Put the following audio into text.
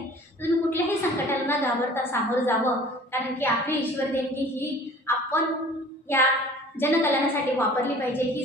तुम्ही कुठल्याही संकटाला न घाबरता सामोरं जावं, कारण की आपली ईश्वर देणगी ही आपण या जनकल्याणासाठी वापरली पाहिजे. ही.